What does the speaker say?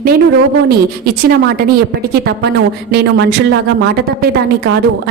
నేను రోబోని, ఇచ్చిన మాటని ఎప్పటికీ తప్పను, నేను మనుషుల్లాగా మాట తప్పేదాన్ని కాదు.